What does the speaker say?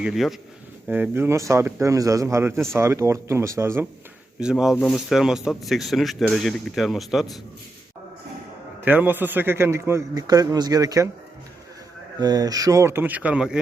Geliyor. Biz bunu sabitlememiz lazım. Hararetin sabit orta durması lazım. Bizim aldığımız termostat 83 derecelik bir termostat. Termostat sökerken dikkat etmemiz gereken şu hortumu çıkarmak.